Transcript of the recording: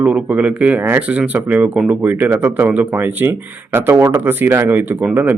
உறுப்புகளுக்கு ஆக்சிஜன் சப்ளைவை கொண்டு போயிட்டு ரத்தத்தை வந்து பாய்ச்சி ரத்த ஓட்டத்தை சீராக வைத்துக்கொண்டு அந்த